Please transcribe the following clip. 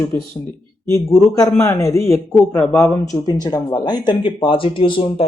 చూపిస్తుంది. ఈ గురుకర్మ అనేది ఎక్కువ ప్రభావం చూపించడం వల్ల ఇతనికి పాజిటివ్స్ ఉంటాయి.